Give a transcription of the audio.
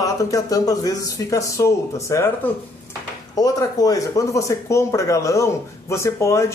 Relatam que a tampa às vezes fica solta, certo? Outra coisa, quando você compra galão, você pode